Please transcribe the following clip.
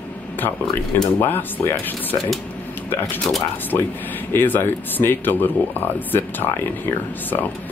cutlery. And then lastly, I should say, the extra lastly, is I snaked a little zip tie in here. So